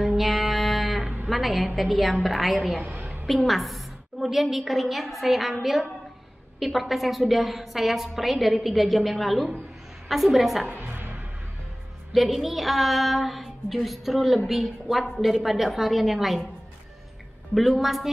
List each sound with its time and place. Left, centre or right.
0.0 s music: centre
1.3 s a woman's voice: centre
2.8 s a woman's voice: right
3.3 s a woman's voice: centre
10.9 s music: right
12.1 s a woman's voice: centre
17.6 s a woman's voice: centre